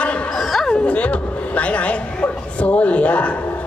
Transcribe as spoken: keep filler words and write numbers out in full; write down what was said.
ไหนไหน สร้อยอ่ะ